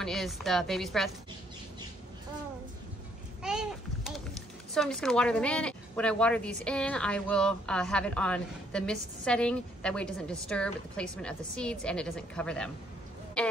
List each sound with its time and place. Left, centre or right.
0.0 s speech: centre
3.4 s a sound: centre
4.7 s speech: centre